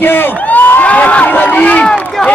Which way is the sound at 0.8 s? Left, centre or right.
Left.